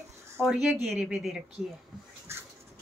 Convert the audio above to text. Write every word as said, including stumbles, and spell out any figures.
और ये घेरे पे दे रखी है।